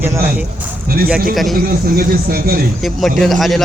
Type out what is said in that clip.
येणार आहे. या ठिकाणी संघाचे सहकारी हे मटेरियल आलेलं.